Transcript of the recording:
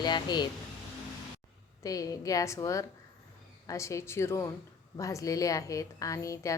आहेत. ते गॅसवर असे चिरून भाजलेले आहेत आणि त्या.